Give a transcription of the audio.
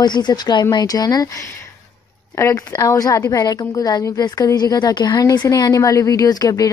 Firstly subscribe my channel और साथ ही bell icon को लाजमी प्रेस कर दीजिएगा ताकि हर नई से नई आने वाली वीडियोस की अपडेट।